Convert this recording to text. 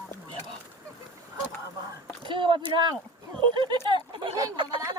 คือว่าพี่น้อง ไม่ใช่หัวมาแล้ว